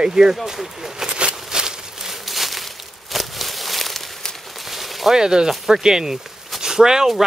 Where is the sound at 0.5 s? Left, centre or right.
Centre.